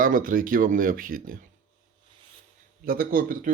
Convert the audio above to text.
Параметри, які вам необхідні. Для такого підключення.